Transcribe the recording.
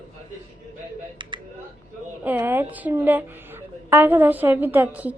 Evet, şimdi arkadaşlar, bir dakika.